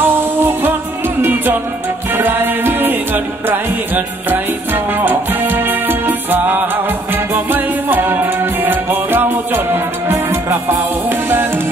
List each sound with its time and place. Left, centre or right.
0.0 s music: right